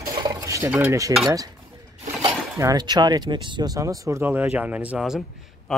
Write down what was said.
İşte böyle şeyler. Yani kar etmek istiyorsanız hurdalığa gelmeniz lazım.